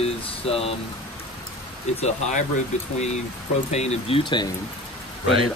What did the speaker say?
It's a hybrid between propane and butane, but it